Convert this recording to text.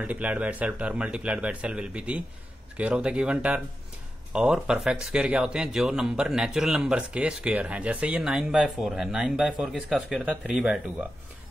Multiplied by itself, term multiplied by itself will be the square of the given term. और perfect square क्या होते हैं? जो number natural numbers के square हैं। जैसे ये 9/4 है, 9/4 किसका स्क्वायर था? 3/2 का।